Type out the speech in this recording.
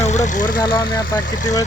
एवढं बोर झालो आम्ही आता, किती वेळ.